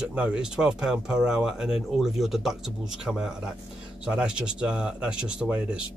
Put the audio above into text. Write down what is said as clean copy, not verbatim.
No, it's £12 per hour, and then all of your deductibles come out of that. So that's just the way it is.